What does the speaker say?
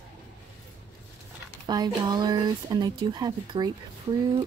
$5, and they do have a grapefruit.